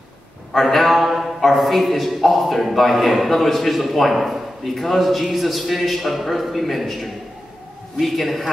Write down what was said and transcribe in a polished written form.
Are now, our faith is authored by him. In other words, here's the point. Because Jesus finished an earthly ministry, we can